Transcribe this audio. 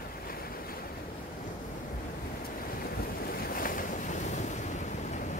(no speech)